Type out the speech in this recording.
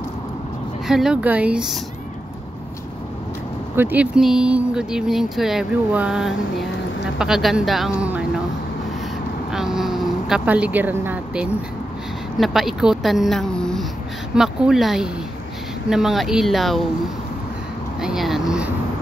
Hello guys. Good evening. Good evening to everyone. Yan, napakaganda ang kapaligiran natin. Napaikutan ng makulay na mga ilaw. Ayan.